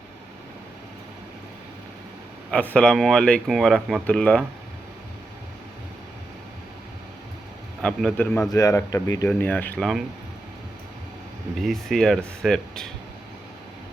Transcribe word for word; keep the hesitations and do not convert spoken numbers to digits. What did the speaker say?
আসসালামু আলাইকুম রহমতুল্লাহ। আপনাদের মাঝে আর একটা ভিডিও নিয়ে আসলাম, ভিসিআর সেট।